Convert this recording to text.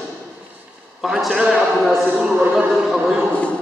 Waxaan jecelahay Cabdinaasir inuu warqadan xogayuhu.